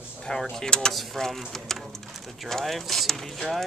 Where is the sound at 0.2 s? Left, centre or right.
Centre.